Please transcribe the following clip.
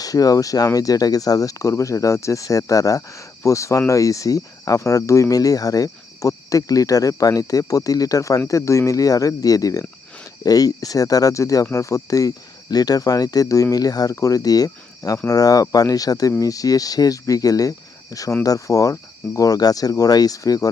অবশ্যই অবশ্যই আমি যেটাকে সাজেস্ট করবো সেটা হচ্ছে সেতারা 55 ইসি। আপনারা 2 মিলি হারে প্রত্যেক লিটারে পানিতে, প্রতি লিটার পানিতে 2 মিলি হারে দিয়ে দিবেন। এই সেতারা যদি আপনার প্রতি লিটার পানিতে 2 মিলি হার করে দিয়ে আপনারা পানির সাথে মিশিয়ে শেষ বিকেলে সন্ধ্যার পর গাছের গোড়ায় স্প্রে করেন।